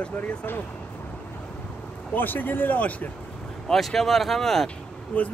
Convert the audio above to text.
Yoshlarga salom. Oshga kelinglar, oshga. Oshga marhamat.